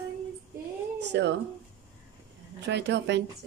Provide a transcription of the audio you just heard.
So, try to open.